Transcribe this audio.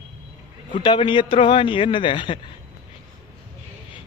खुट्टा पनि यत्रो छ नि, हेर्न त्यहाँ।